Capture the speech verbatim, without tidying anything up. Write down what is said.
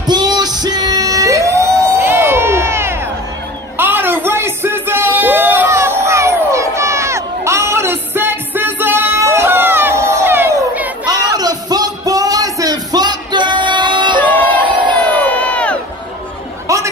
Bullshit! Yeah. All the racism! All the sexism! All the fuck boys and fuck girls! On the